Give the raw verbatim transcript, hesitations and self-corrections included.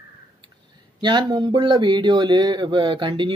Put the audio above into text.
ഞാൻ മുമ്പുള്ള വീഡിയോയിൽ കണ്ടിന്യൂ.